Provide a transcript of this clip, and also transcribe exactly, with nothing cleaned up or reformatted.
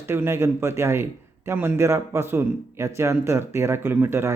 अष्टविनायक गणपती आहे. त्या मंदिरापासून याचे अंतर तेरा किलोमीटर आहे.